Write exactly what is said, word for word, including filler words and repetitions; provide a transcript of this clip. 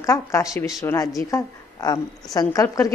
का, काशी विश्वनाथ जी का संकल्प करके।